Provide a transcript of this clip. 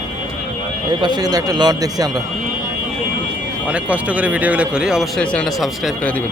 এই পাশে কিন্তু একটা লট দেখছি আমরা। অনেক কষ্ট করে ভিডিওগুলো করি, অবশ্যই চ্যানেলটা সাবস্ক্রাইব করে দিবেন।